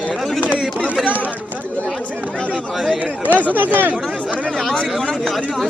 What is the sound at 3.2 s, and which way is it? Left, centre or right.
Speech, right.